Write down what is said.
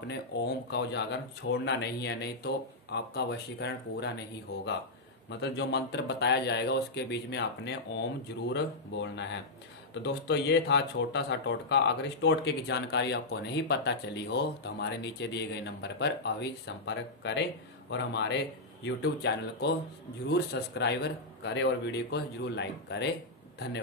आपने ओम का उच्चारण छोड़ना नहीं है, नहीं तो आपका वशीकरण पूरा नहीं होगा। मतलब जो मंत्र बताया जाएगा उसके बीच में आपने ओम जरूर बोलना है। तो दोस्तों ये था छोटा सा टोटका। अगर इस टोटके की जानकारी आपको नहीं पता चली हो तो हमारे नीचे दिए गए नंबर पर अभी संपर्क करें और हमारे YouTube channel को जरूर सब्सक्राइब करें और वीडियो को जरूर लाइक करें। धन्यवाद।